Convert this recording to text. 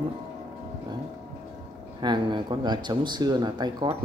Đấy. Hàng con gà trống xưa là tay cót.